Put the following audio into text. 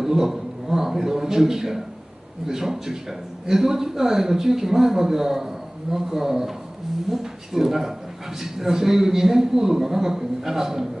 どうだったのかな。江戸の中期から。でしょ。中期からです。江戸時代の中期前まではなんかもっと必要なかったのかもしれない。そういう二面構造がなかったよね。なかったのか。